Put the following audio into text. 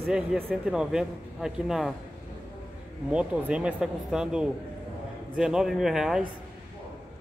RE 190 aqui na Motozema está custando 19 mil reais.